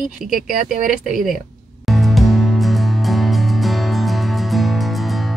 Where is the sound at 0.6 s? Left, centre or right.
Right.